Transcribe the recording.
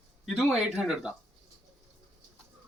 இதுவும் 800 தான்.